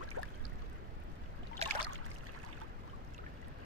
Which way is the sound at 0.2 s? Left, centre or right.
Right.